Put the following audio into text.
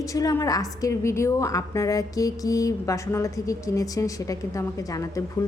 এই ছিল আমার আজকের ভিডিও। আপনারা কে কি বাসনওয়ালা থেকে কিনেছেন সেটা কিন্তু আমাকে জানাতে ভুল।